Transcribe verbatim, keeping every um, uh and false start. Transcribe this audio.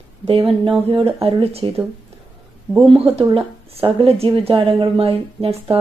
ദൈവം നോഹയോട് അരുളിച്ചെയ്തു, ഭൂമുഖത്തുള്ള സകല ജീവജാലങ്ങളുമായി ഞാൻ.